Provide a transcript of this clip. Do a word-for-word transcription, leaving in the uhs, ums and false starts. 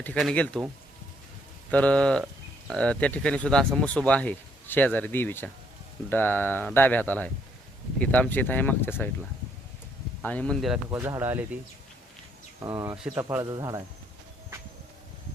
ठिकाणी गेलतो तर अ, त्या ठिकाणी सुद्धा असा मसोबा आहे शेजारी देवीच्या डा डाव्या हाताला आहे. तिथं आमच्या इथं आहे मागच्या साईडला. आणि मंदिरात झाडं आले ती, अं, सीताफळाचं झाड आहे.